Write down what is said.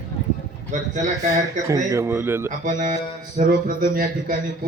बरं, चला, काय हरकत नाही. गमवलेलं. आपण सर्वप्रथम या ठिकाणी.